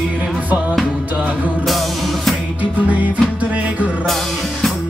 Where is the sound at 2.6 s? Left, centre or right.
Right.